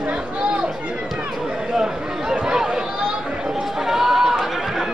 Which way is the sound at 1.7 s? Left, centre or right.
Right.